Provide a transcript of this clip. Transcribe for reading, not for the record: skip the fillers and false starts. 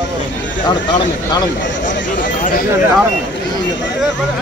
తాళం.